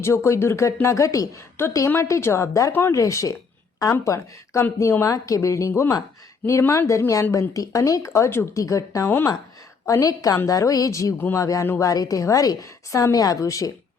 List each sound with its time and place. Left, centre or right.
0.0 s speech: left
1.6 s a woman's voice: left
4.8 s a woman's voice: left
5.0 s speech: left
8.5 s speech: left
9.0 s a woman's voice: left
9.8 s a woman's voice: left